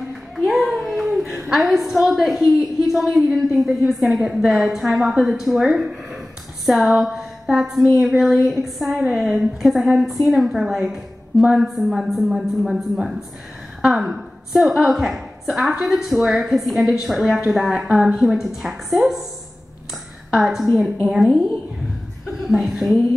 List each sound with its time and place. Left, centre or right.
0.5 s a sound: centre
1.5 s a woman's voice: centre
20.3 s a woman's voice: centre
22.5 s a woman's voice: centre